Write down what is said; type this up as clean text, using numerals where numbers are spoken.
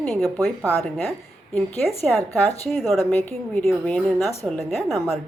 நீங்கள் போய் பாருங்கள். இன்கேஸ் யாருக்காச்சும் இதோட மேக்கிங் வீடியோ வேணும்னா சொல்லுங்கள், நான் மறுபடியும்.